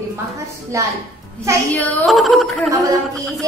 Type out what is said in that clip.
മഹർഷ് ലാൽ. അയ്യോ. അപ്പൊ നമുക്ക് ഈസി.